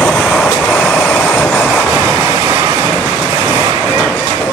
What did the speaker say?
(no speech)